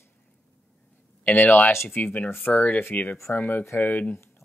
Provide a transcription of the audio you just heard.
And then it'll ask you if you've been referred, if you have a promo code.